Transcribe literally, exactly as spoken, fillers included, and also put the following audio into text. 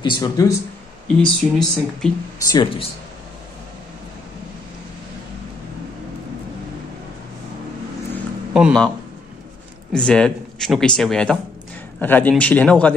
Pi sur deux et sinus cinq pi sur deux. On a Z شنو كيساوي هذا؟ غادي نمشي لهنا وغادي.